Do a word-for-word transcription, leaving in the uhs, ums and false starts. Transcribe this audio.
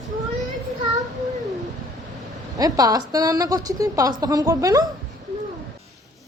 আমি পাস্তা রান্না করছি, তুমি পাস্তা হাম করবে না?